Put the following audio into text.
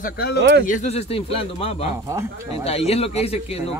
Sacarlo y esto se está inflando más, va. Ajá. Ahí es lo que dice que no.